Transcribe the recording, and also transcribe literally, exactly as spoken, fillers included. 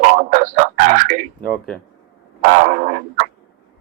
బాగుంటుంది sir యాప్కి. Okay.